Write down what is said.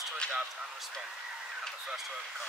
To adapt and respond, and the first to overcome.